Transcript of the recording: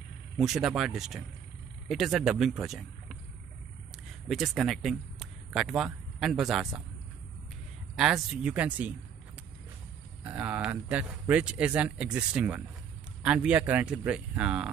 Murshidabad district. It is a doubling project which is connecting Katwa and Bazarsah. As you can see, that bridge is an existing one, and we are currently